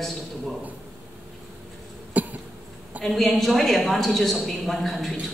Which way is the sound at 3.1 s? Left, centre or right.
Centre.